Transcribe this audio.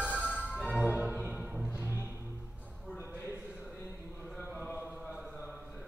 Diatonic in G for the basis, I think it will help a lot to have the sound.